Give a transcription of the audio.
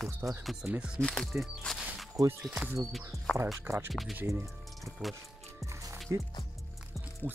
Оставаш насаме с мислите, в кой свет, чист въздух, правиш крачки, движения, спортуваш. И